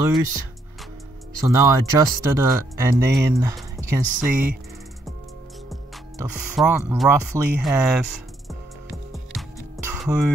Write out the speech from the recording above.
Loose. So now I adjusted it, and then you can see the front roughly have 2.